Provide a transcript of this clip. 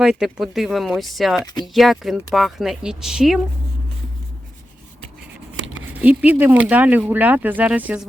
Давайте подивимося, як він пахне і чим. І підемо далі гуляти. Зараз я з